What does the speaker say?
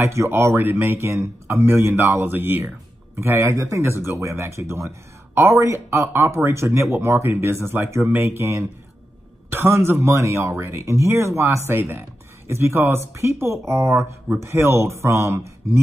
Like you're already making $1 million a year. Okay, I think that's a good way of actually doing it. Already operate your network marketing business like you're making tons of money already. And here's why I say that. It's because people are repelled from